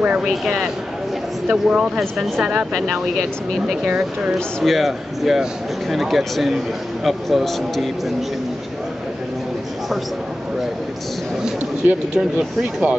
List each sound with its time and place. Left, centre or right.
0.0 s speech: centre
0.3 s speech: centre
2.0 s a man's voice: centre
3.8 s speech: centre
4.6 s a man's voice: centre
11.8 s speech: centre